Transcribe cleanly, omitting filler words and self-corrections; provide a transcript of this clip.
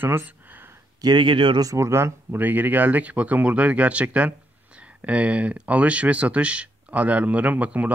Geri geliyoruz buradan. Buraya geri geldik. Bakın burada gerçekten alış ve satış alarmlarım. Bakın burada.